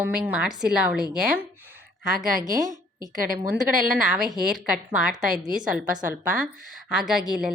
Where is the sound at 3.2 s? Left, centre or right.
Right.